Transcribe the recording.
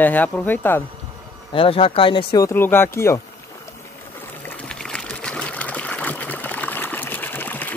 É reaproveitado. Ela já cai nesse outro lugar aqui, ó.